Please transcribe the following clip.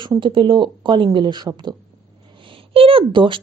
শুনতে পেল কলিং বেলের শব্দ। এই রাত 10টা।